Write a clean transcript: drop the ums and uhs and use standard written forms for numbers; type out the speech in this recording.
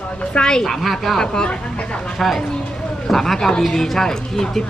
ไส้ 359 กระเพาะ ใช่ 359 DB ใช่ที่